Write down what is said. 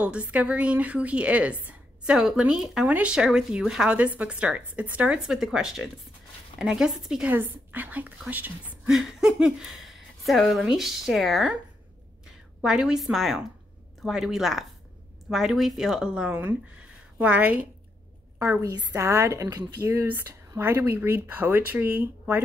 Discovering who he is. So I want to share with you how this book starts. It starts with the questions. And I guess it's because I like the questions. So let me share. Why do we smile? Why do we laugh? Why do we feel alone? Why are we sad and confused? Why do we read poetry? Why do